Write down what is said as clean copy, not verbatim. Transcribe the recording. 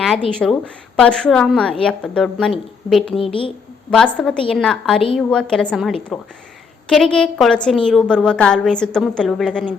ನ್ಯಾಯಾಧೀಶರು ಪರಶುರಾಮ ಎಫ್ ದೊಡ್ಮನಿ ಭೇಟಿ ನೀಡಿ ವಾಸ್ತವತೆಯನ್ನ ಅರಿಯುವ ಕೆಲಸ ಮಾಡಿದರು. ಕೆರೆಗೆ ಕೊಳಚೆ ನೀರು ಬರುವ ಕಾಲುವೆ ಸುತ್ತಮುತ್ತಲೂ ಬೆಳೆದ.